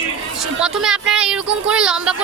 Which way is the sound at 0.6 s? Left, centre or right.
Centre.